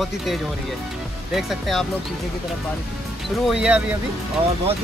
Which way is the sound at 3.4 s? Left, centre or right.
Centre.